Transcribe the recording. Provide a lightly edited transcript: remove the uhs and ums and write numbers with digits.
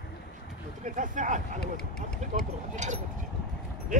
تقعد 3 ساعات على وزن.